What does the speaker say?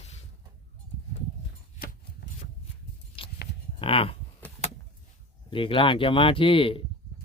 เลขล่างจะมาที่